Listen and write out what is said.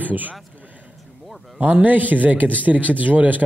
Αν έχει δε και τη στήριξη της Βόρειας.